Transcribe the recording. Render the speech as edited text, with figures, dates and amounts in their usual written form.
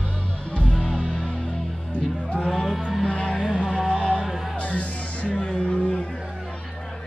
It broke my heart to see.